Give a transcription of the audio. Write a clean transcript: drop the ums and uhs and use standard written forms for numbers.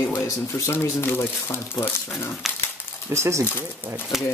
Gateways, and for some reason they're like $5 right now. This is a great deck. Okay.